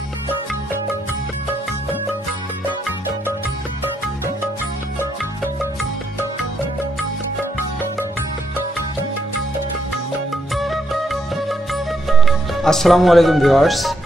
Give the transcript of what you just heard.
আসসালামু আলাইকুম ভিউয়ার্স।